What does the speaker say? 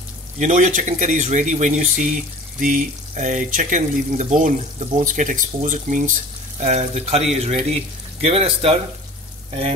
You know your chicken curry is ready when you see the chicken leaving the bone. The bones get exposed, it means the curry is ready. Give it a stir and